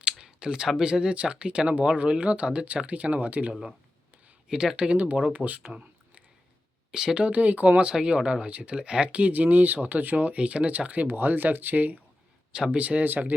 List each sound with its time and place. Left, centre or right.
0.0 s a sound: centre
0.8 s speech: centre; by 3.5 s right
3.5 s speech: centre
4.9 s speech: right
5.7 s a sound: right
6.9 s speech: centre
7.2 s speech: right
7.9 s speech: centre; by 10.3 s right
10.3 s speech: right